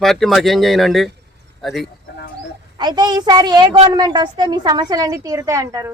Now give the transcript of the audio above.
Party మాకేం చేయనండి అది. అయితే ఈసారి ఏ గవర్నమెంట్ వస్తే మీ సమస్యలన్నీ తీరుతాయి అంటారు?